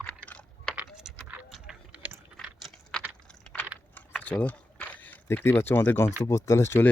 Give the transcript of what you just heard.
চলো, দেখতেই পাচ্ছ আমাদের গন্তব্যস্থলে চলে।